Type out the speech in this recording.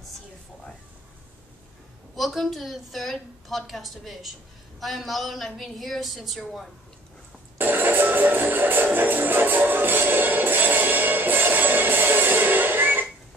Year 4. Welcome to the third podcast of Ish. I am Malo and I've been here since year 1.